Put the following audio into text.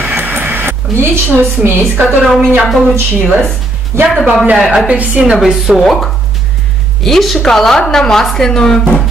В яичную смесь, которая у меня получилась, я добавляю апельсиновый сок и шоколадно-масляную